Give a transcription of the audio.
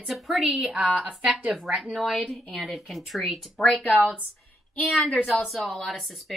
It's a pretty effective retinoid, and it can treat breakouts. And there's also a lot of suspicion.